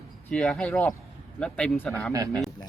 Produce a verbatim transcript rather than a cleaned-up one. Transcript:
เชียร์ให้รอบและเต็มสนามแห่งนี้